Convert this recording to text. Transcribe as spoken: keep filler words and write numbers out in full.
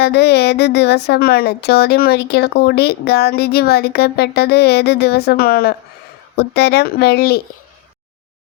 ഏത് ദിവസമാണ്? ചോദ്യം ഒരിക്കൽ കൂടി, ഗാന്ധിജി വധിക്കപ്പെട്ടത് ഏത് ദിവസമാണ്? ഉത്തരം വെള്ളി.